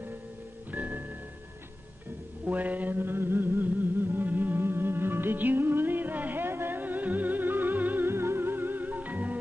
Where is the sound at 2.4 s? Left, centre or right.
Right.